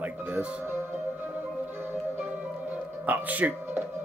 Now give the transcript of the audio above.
Like this. Oh, shoot.